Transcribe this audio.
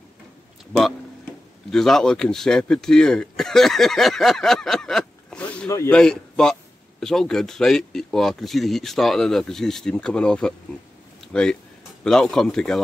But does that look insipid to you? Not yet. Right, but it's all good, right? Well, I can see the heat starting and I can see the steam coming off it. Right, but that'll come together.